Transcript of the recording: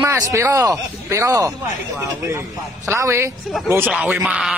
Mas, piro? Piro? Selawe. Selawe. Lho, selawe.